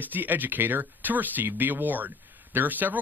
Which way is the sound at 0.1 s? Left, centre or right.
Right.